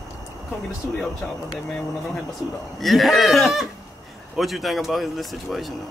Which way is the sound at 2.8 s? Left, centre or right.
Centre.